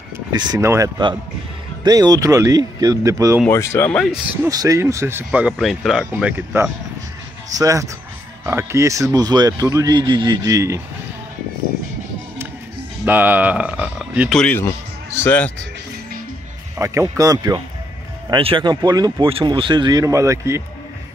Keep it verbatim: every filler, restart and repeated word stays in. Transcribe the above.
Piscinão retado. Tem outro ali, que eu depois eu vou mostrar, mas não sei, não sei se paga pra entrar, como é que tá. Certo? Aqui esses buzu é tudo de, de, de, de, da, de turismo, certo? Aqui é um camp, ó. A gente acampou ali no posto, como vocês viram, mas aqui.